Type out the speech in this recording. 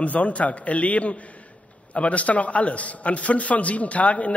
Sonntag erleben. Aber das ist dann auch alles. An 5 von 7 Tagen in